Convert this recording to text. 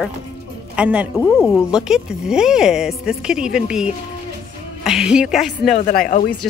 And then, ooh, look at this. This could even be, you guys know that I always just